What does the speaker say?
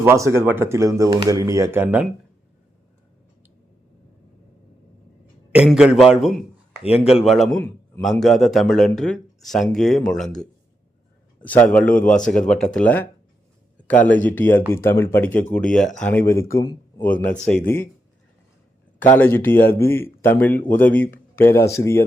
வாசகர் வட்டத்திலிருந்து உங்கள் இனிய கண்ணன். எங்கள் வாழ்வும் எங்கள் வளமும் மங்காத தமிழன்று சங்கே முழங்கு. சார், வள்ளுவர் வாசகர் வட்டத்தில் காலேஜ் டிஆர்பி தமிழ் படிக்கக்கூடிய அனைவருக்கும் ஒரு நற்செய்தி. காலேஜ் டிஆர்பி தமிழ் உதவி பேராசிரியர்.